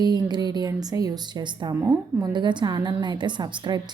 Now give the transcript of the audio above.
ఇంగ్రీడియంట్సే use చేస్తాము. ముందుగా ఛానల్ని అయితే సబ్స్క్రైబ్.